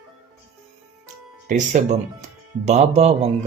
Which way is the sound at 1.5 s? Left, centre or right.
Right.